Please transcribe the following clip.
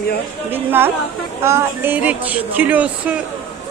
Bilmem. Aa, erik kilosu.